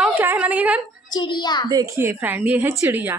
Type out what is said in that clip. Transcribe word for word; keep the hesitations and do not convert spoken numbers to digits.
क्या है नानी के घर? चिड़िया। देखिए फ्रेंड, ये है चिड़िया।